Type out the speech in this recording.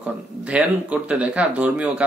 ধ্যান করতে দেখা, ধর্মীয়।